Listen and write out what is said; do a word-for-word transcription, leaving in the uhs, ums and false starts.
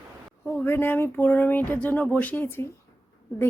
ওভেনে আমি পনেরো মিনিটের জন্য বসিয়েছি।